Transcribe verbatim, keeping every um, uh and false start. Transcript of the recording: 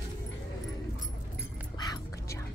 Wow, good job.